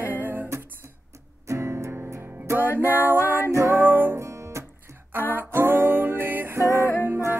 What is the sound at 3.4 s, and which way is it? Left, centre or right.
Music, right.